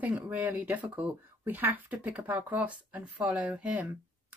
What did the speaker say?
Really difficult, we have to pick up our cross and follow him.